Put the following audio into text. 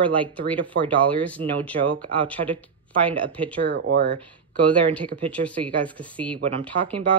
For like $3 to $4, no joke. I'll try to find a picture or go there and take a picture so you guys can see what I'm talking about.